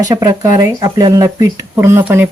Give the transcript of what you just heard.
अशा प्रकारे आपल्याला पीठ पूर्णपणे.